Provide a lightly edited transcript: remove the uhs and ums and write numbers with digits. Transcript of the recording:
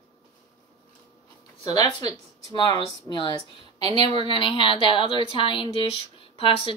So that's what tomorrow's meal is. And then we're going to have that other Italian dish, pasta.